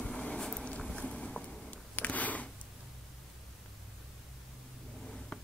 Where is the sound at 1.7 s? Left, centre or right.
Left.